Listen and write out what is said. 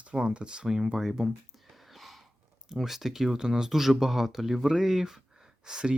Wanted своїм вайбом. Ось такі от у нас дуже багато лівреїв.